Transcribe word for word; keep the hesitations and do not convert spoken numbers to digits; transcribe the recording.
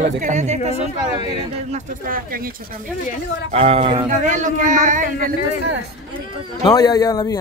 De carne. De estas son para de unas tostadas que han hecho también. Ah. A ver lo que hay de tostadas. No, ya, ya la vi.